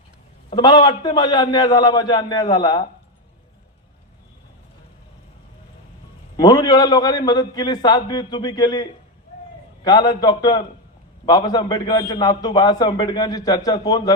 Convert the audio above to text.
आता मला वाटतंय माझा अन्याय झाला, माझा अन्याय झाला, म्हणून एवढ्या लोकांनी मदत केली, साथ दिली, तुम्ही केली. कालच डॉक्टर बाबासाहेब आंबेडकरांचे नातू बाळासाहेब आंबेडकरांची चर्चा फोन झाली.